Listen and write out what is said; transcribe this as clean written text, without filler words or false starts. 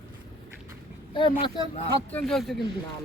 এই মাছের হাত চেঞ্জ হয়েছে কিন্তু।